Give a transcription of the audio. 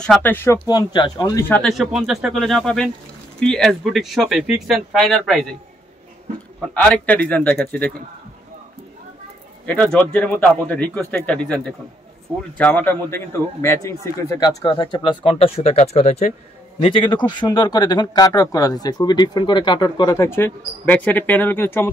2750, only 2750 টাকা করে জামা পাবেন পিএস বুটিক শপে fix and final প্রাইসে। আরেকটা ডিজাইন দেখাচ্ছি, দেখুন এটা জর্জের মধ্যে আপনাদের রিকোয়েস্ট একটা ডিজাইন। দেখুন ফুল জামাটার মধ্যে কিন্তু ম্যাচিং সিকোয়েন্সে কাজ করা থাকছে, প্লাস কন্ট্রাস্ট সুতা কাজ করা থাকছে। নিচে কিন্তু খুব সুন্দর করে দেখুন কাট ওয়ার্ক করা থাকছে, খুবই ডিফারেন্ট করে কাট ওয়ার্ক করা থাকছে। ব্যাক সাইডে প্যানেল কিন্তু চমৎকার।